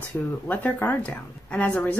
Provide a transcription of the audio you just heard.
To let their guard down. And as a result,